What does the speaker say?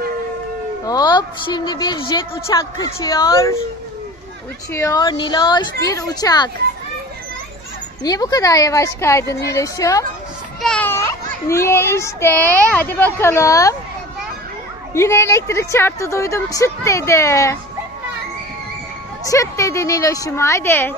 Hop, şimdi bir jet uçak kaçıyor. Uçuyor Niloş, bir uçak. Niye bu kadar yavaş kaydın Niloş'um? İşte. Niye işte? Hadi bakalım. Yine elektrik çarptı, duydum, çıt dedi. Çıt dedi Niloş'um, hadi.